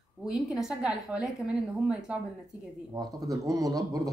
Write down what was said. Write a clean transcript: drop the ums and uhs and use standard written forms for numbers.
ويمكن أشجع اللي حواليا كمان ان هم يطلعوا بالنتيجة دي. واعتقد الام والاب برضه.